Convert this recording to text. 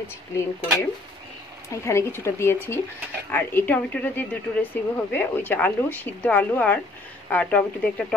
Clean করে এখানে কিছুটা দিয়েছি। আর এই টমেটোটা দিয়ে দুটো রেসিপি হবে, ওই যে আলু সিদ্ধ আলু আর টমেটো দিয়ে একটা।